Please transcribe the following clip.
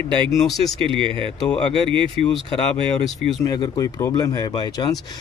Diagnosis के लिए है। तो अगर ये फ्यूज़ ख़राब है और इस फ्यूज़ में अगर कोई प्रॉब्लम है बाय चांस,